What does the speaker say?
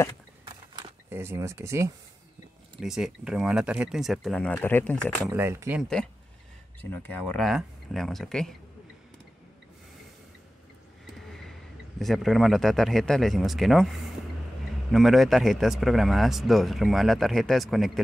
Le decimos que sí. Dice remueva la tarjeta, inserte la nueva tarjeta, insertamos la del cliente. Si no queda borrada, le damos OK. Desea programar otra tarjeta, le decimos que no. Número de tarjetas programadas 2. Remueva la tarjeta, desconecte.